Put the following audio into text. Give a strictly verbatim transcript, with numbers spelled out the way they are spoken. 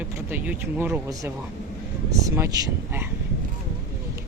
Продають морозиво. Смачне.